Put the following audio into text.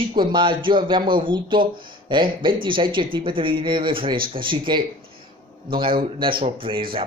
5 maggio abbiamo avuto 26 cm di neve fresca, sicché non è una sorpresa.